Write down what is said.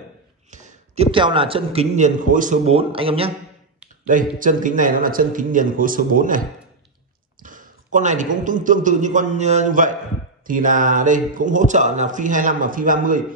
Tiếp theo là chân kính liền khối số 4 anh em nhé. Đây, chân kính này nó là chân kính liền khối số 4 này. Con này thì cũng tương tự như con như vậy, thì là đây cũng hỗ trợ là phi 25 và phi 30.